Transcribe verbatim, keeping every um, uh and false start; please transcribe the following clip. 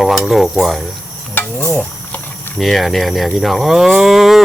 ระวังโลกว่า โอ้ เนี่ยเนี่ยเนี่ยพี่น้องโอ้